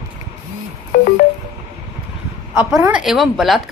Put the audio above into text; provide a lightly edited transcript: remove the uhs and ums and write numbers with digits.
अपहरण एवं बलात्कार।